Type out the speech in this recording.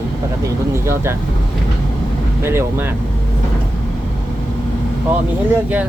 ปกติรุ่นนี้ก็จะ ไม่เร็วมาก ก็มีให้เลือกเยอะ